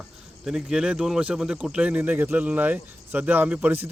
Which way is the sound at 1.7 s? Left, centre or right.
Right.